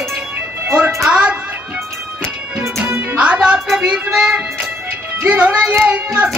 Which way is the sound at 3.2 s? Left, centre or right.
Right.